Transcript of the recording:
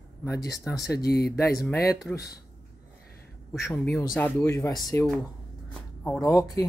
Na distância de 10 metros. O chumbinho usado hoje vai ser o Auroch.